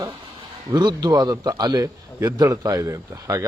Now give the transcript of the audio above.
ವಿರುದ್ಧವಾದಂಥ ಅಲೆ ಎದ್ದೇಳ್ತಾ ಇದೆ ಅಂತ. ಹಾಗಾಗಿ.